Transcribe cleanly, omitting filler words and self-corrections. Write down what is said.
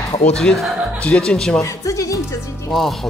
我直接进去吗？直接进，直接进。哇，好。